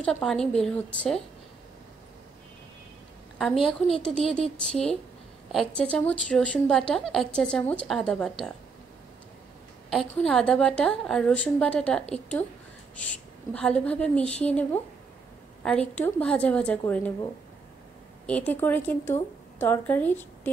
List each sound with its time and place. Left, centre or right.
0.0 s a woman's voice: centre
3.6 s a woman's voice: centre
9.8 s a woman's voice: centre